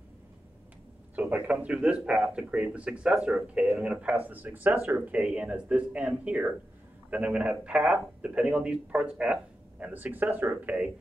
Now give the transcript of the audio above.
So if I come through this path to create the successor of k, and I'm going to pass the successor of k in as this m here, then I'm going to have path, depending on these parts f, and the successor of k.